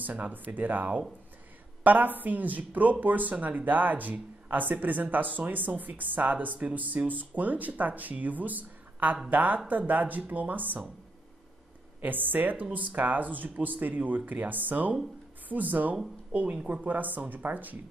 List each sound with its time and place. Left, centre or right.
0.0 s speech: right
12.0 s speech: right
16.3 s speech: right
16.8 s speech: right